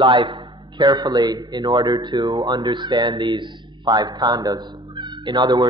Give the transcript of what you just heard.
Life carefully in order to understand these five khandhas. In other words,